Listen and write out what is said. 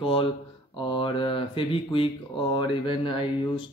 Or Fevikwik, or even I used